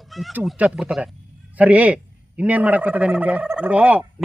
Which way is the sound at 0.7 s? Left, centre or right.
Centre.